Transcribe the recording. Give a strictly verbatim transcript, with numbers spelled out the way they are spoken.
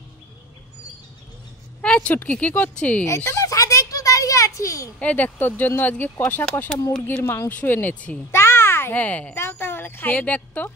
হ্যাঁ ছুটকি, কি করছিস? এই তো ছাদে একটু দাঁড়িয়ে আছি। এই দেখ, তোর জন্য আজকে কষা কষা মুরগির মাংস এনেছি। তাই? হ্যাঁ। দাও তাহলে খাই। খেয়ে দেখ তো।